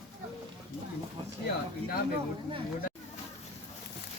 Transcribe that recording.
Iya, pindah.